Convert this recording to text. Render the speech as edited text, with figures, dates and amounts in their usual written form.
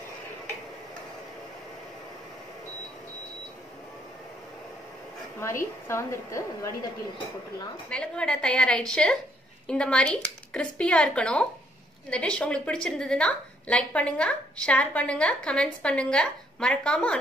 மாதிரி சார்ந்திருக்கு அந்த வடிதட்டியில் எடுத்து போட்டுடலாம். மிளகு வடை தயாராயிடுச்சு. இந்த மாதிரி கிறிஸ்பியாக இருக்கணும். இந்த டிஷ் உங்களுக்கு பிடிச்சிருந்ததுன்னா லைக் பண்ணுங்க, ஷேர் பண்ணுங்க, கமெண்ட்ஸ் பண்ணுங்க. மறக்காம.